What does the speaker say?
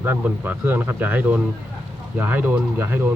ด้านบนฝาเครื่องนะครับ อย่าให้โดน อย่าให้โดน อย่าให้โดน